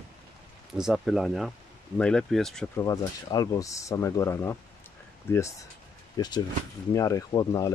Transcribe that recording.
Zapylania najlepiej jest przeprowadzać albo z samego rana, gdy jest jeszcze w miarę chłodna, ale